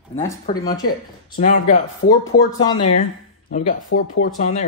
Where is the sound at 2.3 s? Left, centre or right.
Left.